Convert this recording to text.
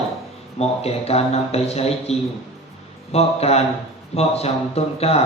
เหมาะแก่การนำไปใช้จริง เพราะการเพาะชำต้นกล้า